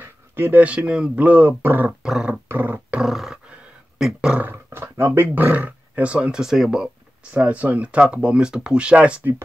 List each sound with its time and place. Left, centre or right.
0.0 s a sound: right
0.7 s speech: centre; by 1.9 s right
1.9 s speech: centre
2.4 s dog: right
3.0 s roar: centre
4.0 s speech: centre
4.6 s speech: right; by 6.9 s centre
7.3 s speech: right